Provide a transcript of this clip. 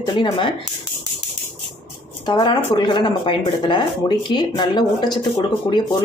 துளி நம்ம தவறான பொருள்களை நம்ம பயன்படுத்தலை. முடிக்கு நல்ல ஊட்டச்சத்து கொடுக்கக்கூடிய பொருள்.